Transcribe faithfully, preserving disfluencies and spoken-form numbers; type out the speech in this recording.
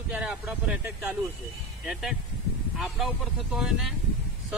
ત્યારે આપણા પર એટેક ચાલુ હશે. એટેક આપણા ઉપર થતો હોય ને.